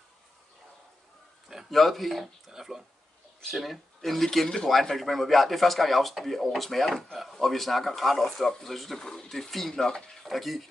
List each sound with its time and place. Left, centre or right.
1.7 s speech: centre